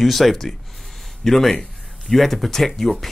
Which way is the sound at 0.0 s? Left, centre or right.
Centre.